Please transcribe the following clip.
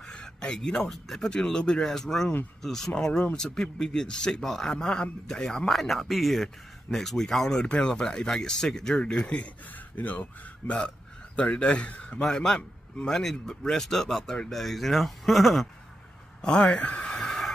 Hey, you know, they put you in a little bit of ass room, a small room, and so people be getting sick. But I might not be here next week. I don't know. It depends on if I get sick at jury duty. You know, about 30 days. I might need to rest up about 30 days, you know. All right.